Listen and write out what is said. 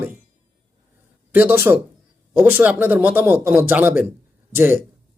প্রিয় দর্শক, অবশ্যই আপনাদের মতামত জানাবেন যে।